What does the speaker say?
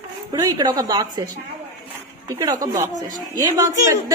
ఇప్పుడు ఇక్కడ ఒక బాక్స్ వేసిన, ఇక్కడ ఒక బాక్స్ వేసిన. ఏ బాక్స్ పెద్ద?